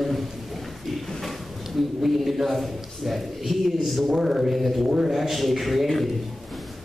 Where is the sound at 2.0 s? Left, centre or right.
Centre.